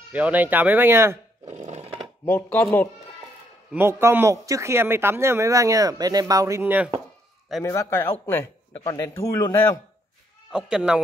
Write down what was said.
Video này chào mấy bác nha. Một con một. Một con một trước khi em đi tắm nha mấy bác nha. Bên em bao rin nha. Đây mấy bác coi ốc này, nó còn đen thui luôn thấy không? Ốc chân nòng.